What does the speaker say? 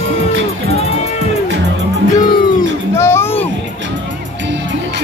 You know.